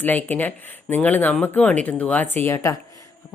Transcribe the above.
ലൈക്കിനാൽ നിങ്ങൾ നമുക്ക് വേണ്ടിയിട്ടും ദുആ ചെയ്യാട്ടാ.